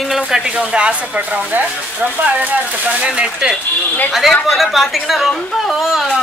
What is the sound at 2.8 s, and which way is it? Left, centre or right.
Speech, right.